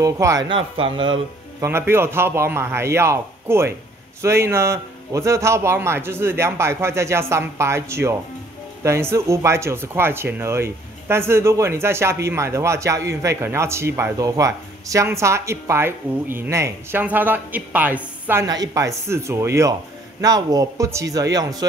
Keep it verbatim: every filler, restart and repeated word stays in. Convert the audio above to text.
多块，那反而反而比我淘宝买还要贵，所以呢，我这个淘宝买就是两百块再加三百九，等于是五百九十块钱而已。但是如果你在虾皮买的话，加运费可能要七百多块，相差一百五以内，相差到一百三啊一百四左右。那我不急着用，所以。